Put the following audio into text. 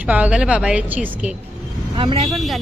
পাওয়া গেল বাবাইয়ের cheese cake. আমরা এখন।